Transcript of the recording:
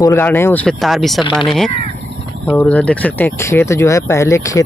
पोल गाड़ रहे हैं, उस पर तार भी सब बांधे हैं। और उधर देख सकते हैं खेत जो है, पहले खेत।